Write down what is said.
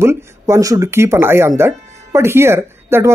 One should keep an eye on that. But here that was.